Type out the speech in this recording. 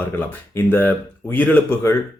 பார்க்கலாம். இந்த உயிரிழப்புகள்